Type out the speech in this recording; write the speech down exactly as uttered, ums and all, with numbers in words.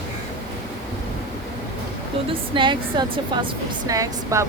তো ওদের স্ন্যাক্স আছে, fast food snacks বা।